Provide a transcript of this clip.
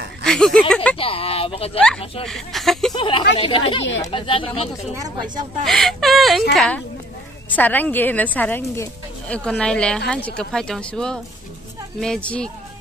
Wngkha. Sarange no sarange. Eko naile hanchi kwphai tong sibo. Magic.